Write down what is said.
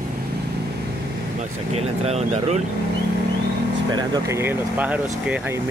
Más aquí en la entrada de Ondarrul, esperando que lleguen los pájaros que Jaime.